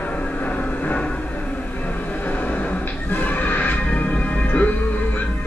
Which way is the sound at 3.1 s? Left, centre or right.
Left.